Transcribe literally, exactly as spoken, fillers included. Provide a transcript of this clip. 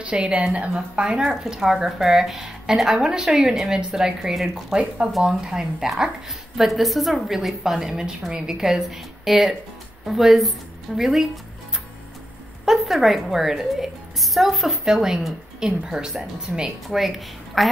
Shaden. I'm a fine art photographer, and I want to show you an image that I created quite a long time back, but this was a really fun image for me because it was really, what's the right word? So fulfilling in person to make. Like, I